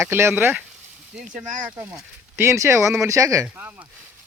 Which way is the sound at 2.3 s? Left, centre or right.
Right.